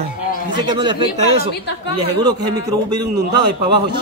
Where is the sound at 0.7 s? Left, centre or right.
Centre.